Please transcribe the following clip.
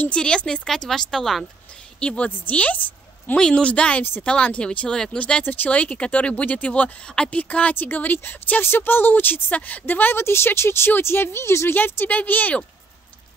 Интересно искать ваш талант. И вот здесь мы нуждаемся, талантливый человек нуждается в человеке, который будет его опекать и говорить: у тебя все получится, давай вот еще чуть-чуть, я вижу, я в тебя верю.